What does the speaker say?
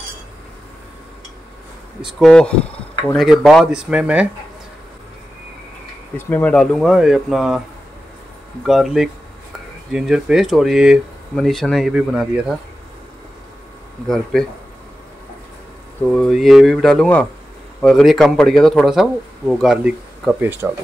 इसको होने के बाद इसमें मैं डालूँगा ये अपना garlic ginger paste, और ये मनीषा ने ये भी बना दिया था घर पे, तो ये भी डालूँगा। और अगर ये कम पड़ गया तो थोड़ा सा वो गार्लिक का पेस्ट डाल दूँगा।